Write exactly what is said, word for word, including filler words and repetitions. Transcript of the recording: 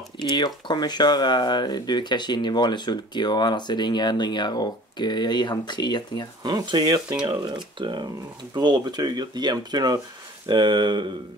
Jag kommer köra Du Cash in i vanlig sulky och annars är det inga ändringar och jag ger han tre getingar. Mm, tre getingar, ett eh, bra betyg, ett jämnt betyg. Eh,